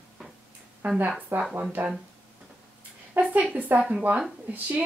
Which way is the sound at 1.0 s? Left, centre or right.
Right.